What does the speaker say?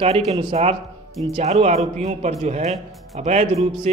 के अनुसार इन चारों आरोपियों पर जो है अवैध रूप से।